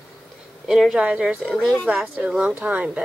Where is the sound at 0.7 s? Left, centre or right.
Centre.